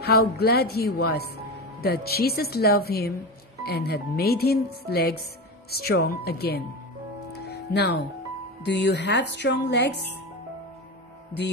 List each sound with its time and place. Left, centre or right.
0.0 s speech: left
7.3 s music: left
8.6 s speech: left